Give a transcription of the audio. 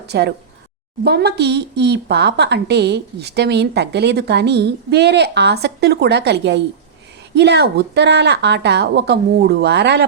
వచ్చారు. బొమ్మకి ఈ పాప అంటే ఇష్టమేం తగ్గలేదు, కానీ వేరే ఆసక్తులు కూడా కలిగాయి. ఇలా ఉత్తరాల ఆట ఒక 3 వారాల.